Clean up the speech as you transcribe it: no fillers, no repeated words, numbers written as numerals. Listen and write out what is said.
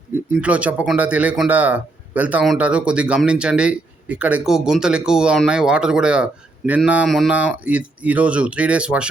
ఇంట్లో చెప్పకుండా తెలియకుండా వెళ్తూ ఉంటారు. కొద్దిగా గమనించండి. ఇక్కడ ఎక్కువ గుంతలు ఎక్కువగా ఉన్నాయి. వాటర్ కూడా నిన్న మొన్న ఈరోజు 3 డేస్ వర్షం.